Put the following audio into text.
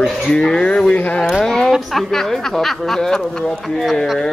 Here we have sneaking away, Pufferhead over up here.